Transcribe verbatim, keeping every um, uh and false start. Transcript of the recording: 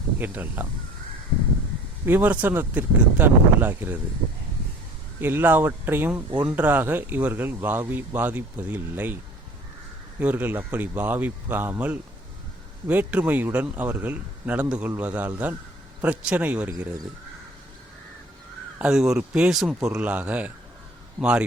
என்றெல்லாம் விமர்சனத்திற்குத்தான் உள்ளாகிறது. எல்லாவற்றையும் ஒன்றாக இவர்கள் பாவி பாதிப்பதில்லை. இவர்கள் அப்படி பாவிக்காமல் வேற்றுமையுடன் அவர்கள் நடந்து கொள்வதால் தான் பிரச்சனை வருகிறது. அது ஒரு பேசும் பொருளாக மாறி.